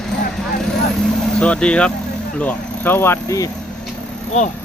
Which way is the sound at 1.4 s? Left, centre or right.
Centre.